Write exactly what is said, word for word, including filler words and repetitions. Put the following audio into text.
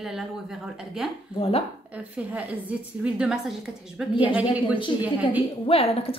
L'aloe vera والارغان. Voilà. فيها الزيت، l'huile de massage اللي كتعجبك، هي هذه اللي قلتي، هي هذه. واعرة، أنا كنت.